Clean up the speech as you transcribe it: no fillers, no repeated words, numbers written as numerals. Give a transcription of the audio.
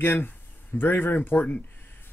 Again, very, very important.